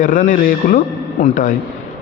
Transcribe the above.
ఎర్రని రేకులు ఉంటాయి.